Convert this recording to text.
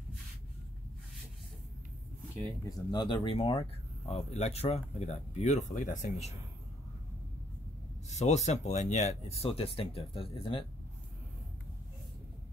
Okay, here's another remark of Elektra. Look at that, beautiful. Look at that signature. So simple, and yet it's so distinctive, isn't it?